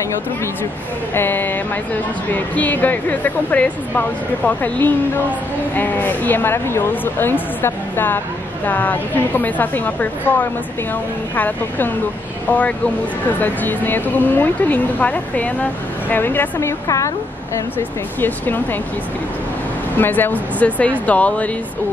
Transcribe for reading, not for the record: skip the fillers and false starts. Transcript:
Em outro vídeo. Mas a gente veio aqui, eu até comprei esses baldes de pipoca lindos, e é maravilhoso. Antes do filme começar tem uma performance, tem um cara tocando órgão, músicas da Disney, é tudo muito lindo, vale a pena. O ingresso é meio caro, não sei se tem aqui, acho que não tem aqui escrito, mas é uns 16 dólares.